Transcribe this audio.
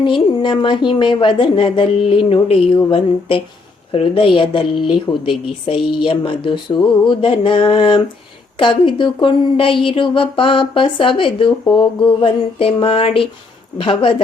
ನಿನ್ನ ಮಹಿಮೆ ವದನದಲ್ಲಿ ನುಡಿಯುವಂತೆ ಹೃದಯದಲ್ಲಿ ಹುದುಗಿಸಯ್ಯ ಮಧುಸೂದನ. ಕವಿದುಕೊಂಡ ಇರುವ ಪಾಪ ಸವೆದು ಹೋಗುವಂತೆ ಮಾಡಿ ಭವದ.